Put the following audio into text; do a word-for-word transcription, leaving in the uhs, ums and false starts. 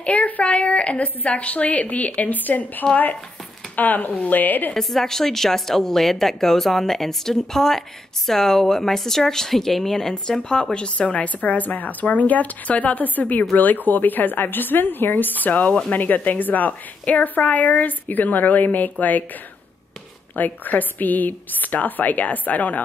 Air fryer, and this is actually the Instant Pot um, lid. This is actually just a lid that goes on the Instant Pot. So my sister actually gave me an Instant Pot, which is so nice of her as my housewarming gift. So I thought this would be really cool because I've just been hearing so many good things about air fryers. You can literally make like, like crispy stuff, I guess. I don't know.